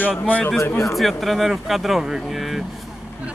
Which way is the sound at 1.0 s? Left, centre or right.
Centre.